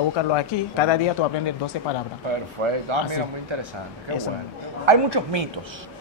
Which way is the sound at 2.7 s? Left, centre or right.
Right.